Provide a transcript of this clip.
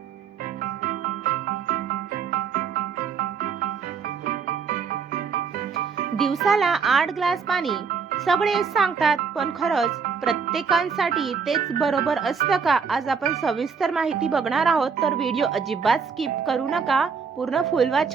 दिवसाला 8 ग्लास पाणी सगळे सांगतात, पण खरंच प्रत्येकांसाठी तेच बरोबर असतं का? आज आपण सविस्तर माहिती बघणार आहोत, तर व्हिडिओ अजिबात स्किप करू नका, पूर्ण फुल वॉच.